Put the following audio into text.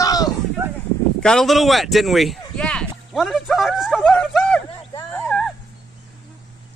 Got a little wet, didn't we? Yeah. One at a time, just go one at a time.